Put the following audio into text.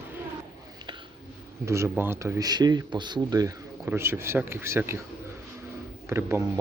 Дуже багато вещей, посуди, коротше, всяких-всяких прибамбасів.